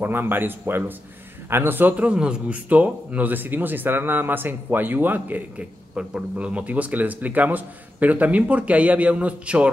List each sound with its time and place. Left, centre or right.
0.0 s a man's voice: right
5.9 s a man's voice: centre